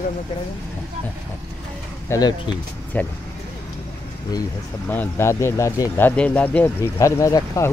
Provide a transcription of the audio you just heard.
चलो ठीक है, चलो। यही है सब माल लादे लादे लादे लादे भी घर में रखा।